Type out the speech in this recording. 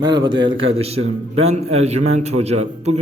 Merhaba değerli kardeşlerim. Ben Ercüment Hoca. Bugün